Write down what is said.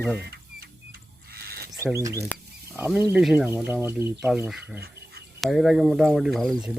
ভাবে। আমি বেশি না, মোটামুটি 5 বছর হয়। এর আগে মোটামুটি ভালোই ছিল।